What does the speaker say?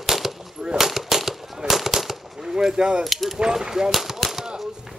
Strip. Like, we went down that strip club, down.